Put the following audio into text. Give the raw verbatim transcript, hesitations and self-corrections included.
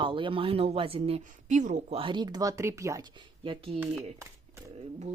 Я маю на увазі не півроку, а рік, два, три, п'ять, як і були.